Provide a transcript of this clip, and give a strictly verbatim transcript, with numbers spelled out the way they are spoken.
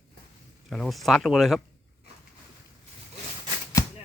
จากนั้นก็ซัดลงไปเลยครับ